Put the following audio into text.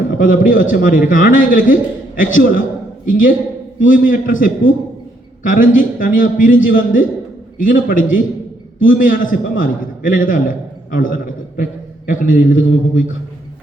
அப்போ அது அப்படியே வச்ச மாதிரி இருக்கு. ஆனால் எங்களுக்கு ஆக்சுவலாக இங்கே தூய்மையற்ற செப்பு கரைஞ்சி தனியாக பிரிஞ்சு வந்து இகனப்படிஞ்சு தூய்மையான செப்பாக மாறிக்குது. விளங்குதா இல்லை? அவ்வளோதான் நடக்குது. ரைட், டக்குன்னு எழுதுங்க போய்க்கா.